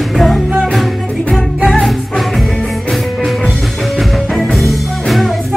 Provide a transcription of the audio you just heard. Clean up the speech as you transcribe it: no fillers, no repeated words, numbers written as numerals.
Don't go around making young girls' hearts. And